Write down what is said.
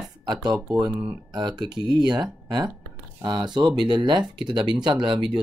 Ataupun ke kiri lah. Ha? So bila left, kita dah bincang dalam video.